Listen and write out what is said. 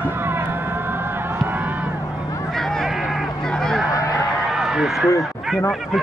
Cannot.